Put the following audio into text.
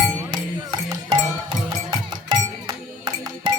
বেড়েছে তখন।